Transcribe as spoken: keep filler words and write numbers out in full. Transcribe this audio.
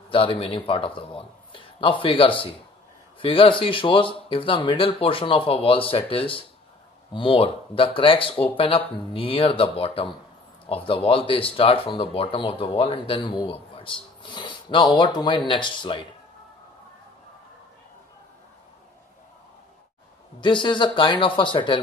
The remaining part of the wall. Now figure C. Figure C shows if the middle portion of a wall settles more, the cracks open up near the bottom of the wall. They start from the bottom of the wall and then move upwards. Now over to my next slide. This is a kind of a settlement.